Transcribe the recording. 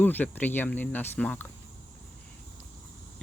Дуже приємний на смак.